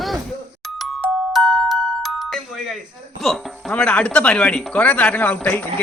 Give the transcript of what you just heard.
അപ്പോ നമ്മുടെ അടുത്ത പരിപാടി, കുറെ താരങ്ങൾ ഔട്ടായി. എനിക്ക്.